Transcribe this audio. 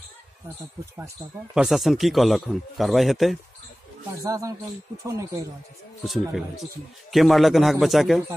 तऽ पूछताछ कऽ कऽ। प्रशासन की कहलक हन, कार्रवाई हेतै? प्रशासन कुछो नहि कहि रहल छै। कुछो नहि कहि रहल छै। के मारलक हन अहाँके बच्चा के?